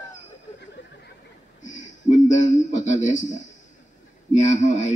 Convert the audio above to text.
Punten Pak Kades da. Nyaho.